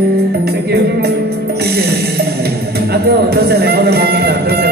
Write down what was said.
Thank you，謝謝。阿哥，多謝你，好耐冇見啦，多謝。